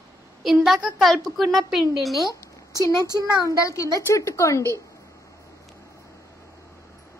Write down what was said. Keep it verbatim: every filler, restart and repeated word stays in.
ఇందాక కలుపుకున్న పిండిని చిన్న చిన్న ఉండల కింద చుట్టుకోండి.